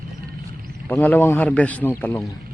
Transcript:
Pangalawang harvest ng talong.